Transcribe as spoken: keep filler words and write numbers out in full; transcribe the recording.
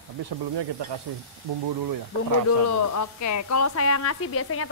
Tapi sebelumnya kita kasih bumbu dulu ya. Perasa Bumbu dulu. Oke. Kalau saya ngasih biasanya.